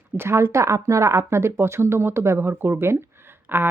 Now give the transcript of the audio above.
ঝালটা আপনারা আপনাদের পছন্দ মতো ব্যবহার করবেন। আর